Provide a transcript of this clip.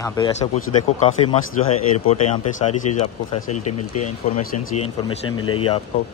यहाँ पे ऐसा कुछ देखो, काफ़ी मस्त जो है एयरपोर्ट है। यहाँ पे सारी चीज़ आपको फैसिलिटी मिलती है, इन्फॉर्मेशन चाहिए इन्फॉर्मेशन मिलेगी आपको।